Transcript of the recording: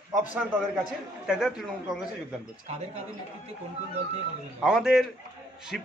Option তাদের কাছে, তাই তারা তৃণমূল কংগ্রেসে যোগদান করছে। কাদের কাদের নেতৃত্বে কোন কোন দল থেকে কতজন? আমাদের।